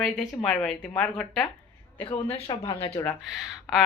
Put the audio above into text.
বাড়িতে আছি, মার বাড়িতে। মার ঘরটা দেখো বন্ধুরা, সব ভাঙাচোরা। আর